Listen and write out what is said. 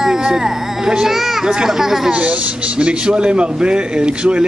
אחרי שיוסקה נחמיאס דיבר, וניגשו אליהם הרבה, ניגשו.